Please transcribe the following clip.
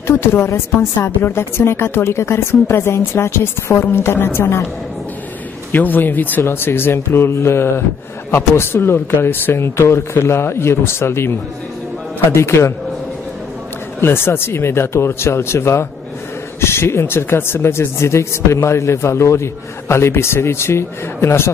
Tuturor responsabililor de Acțiune Catolică care sunt prezenți la acest forum internațional. Eu vă invit să luați exemplul apostolilor care se întorc la Ierusalim, adică lăsați imediat orice altceva și încercați să mergeți direct spre marile valori ale bisericii, în așa